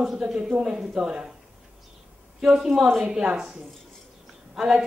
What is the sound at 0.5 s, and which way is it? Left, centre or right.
Speech, right.